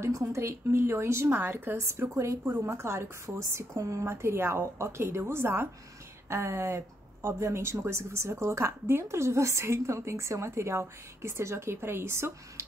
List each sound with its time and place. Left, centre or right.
0.0 s speech: right
4.1 s speech: right